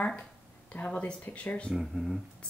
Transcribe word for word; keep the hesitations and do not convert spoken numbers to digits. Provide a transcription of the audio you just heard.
To have all these pictures. Mm-hmm.